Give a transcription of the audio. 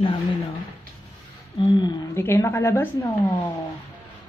Namin, no? Di kayo makalabas, no?